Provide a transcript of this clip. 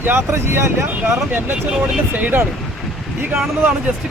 യാത്ര ചെയ്യാനില്ല. കാരണം NH റോഡിന്റെ സൈഡാണ് ഈ കാണുന്നതാണ്. ജസ്റ്റ്.